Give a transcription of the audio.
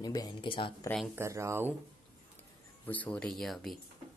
अपनी बहन के साथ प्रैंक कर रहा हूँ, वो सो रही है अभी।